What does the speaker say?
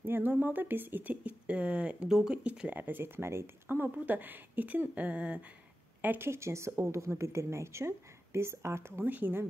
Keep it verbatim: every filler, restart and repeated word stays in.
Yəni normalda biz iti it, e, dog'u itlə əvəz etməli idik. Amma burada itin e, erkək cinsi olduğunu bildirmək üçün biz artıq onu he ilə.